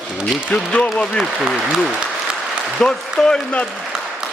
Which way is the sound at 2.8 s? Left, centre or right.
Centre.